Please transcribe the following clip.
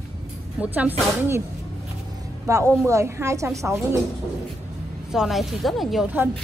160.000. Và ô 10 260.000. Giò này thì rất là nhiều thân.